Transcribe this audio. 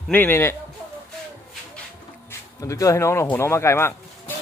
นี่นี่นี่ มันสติ๊กเกอร์ให้น้องหน่อยโหน้องมาไกลมาก